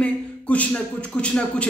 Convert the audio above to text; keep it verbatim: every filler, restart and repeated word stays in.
में कुछ ना कुछ कुछ ना कुछ।